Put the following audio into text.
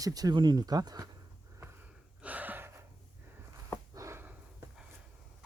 17분이니까.